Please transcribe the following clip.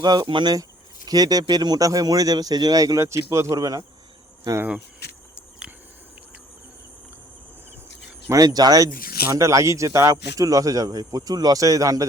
মানে খেয়ে টেয়ে পেট মোটা হয়ে মরে যাবে, সেই জন্য এগুলো চিটপোকা ধরবে না। হ্যাঁ, মানে যারা এই ধানটা লাগিয়েছে তারা প্রচুর লসে যাবে ভাই, প্রচুর লসে এই ধানটা।